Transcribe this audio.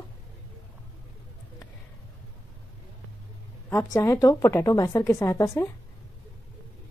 आप चाहें तो पोटैटो मैशर की सहायता से।